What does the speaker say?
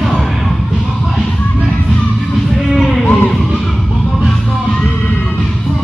Yay!